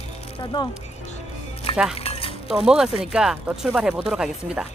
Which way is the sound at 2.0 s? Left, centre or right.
Left.